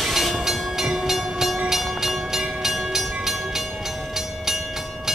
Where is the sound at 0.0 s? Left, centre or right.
Centre.